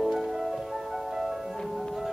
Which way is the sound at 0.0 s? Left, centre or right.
Centre.